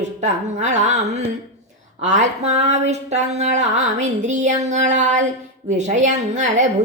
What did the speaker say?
ആത്മാവിഷ്ടങ്ങളാം ഇന്ദ്രിയങ്ങളാൽ വിഷയങ്ങളെ.